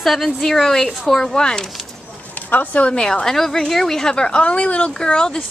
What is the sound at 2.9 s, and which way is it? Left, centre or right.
Speech, centre.